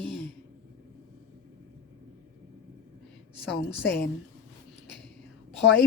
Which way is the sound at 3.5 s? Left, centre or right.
Left.